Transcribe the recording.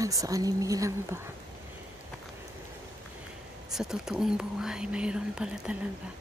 Sa anime lang ba? Sa totoong buhay, mayroon pala talaga.